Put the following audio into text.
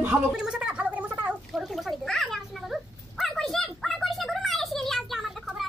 ভালো করে মশা তাড়া, ভালো করে মশা তাড়া, গরু কি মশা লিখবে? আরে আমার সোনা গরু, ওরম করিস না, ওরম করিস না, গরু মা এসে গেলি আজকে আমার খবর।